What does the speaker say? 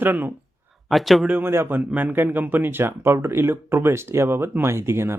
मित्रांनो, आजच्या व्हिडिओमध्ये आपण मॅनकाइंड कंपनीच्या पावडर इलेक्ट्रोबेस्ट याबाबत माहिती घेणार.